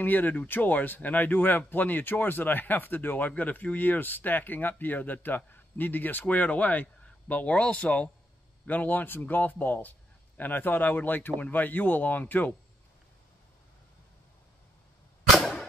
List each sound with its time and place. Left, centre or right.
0.0 s speech: left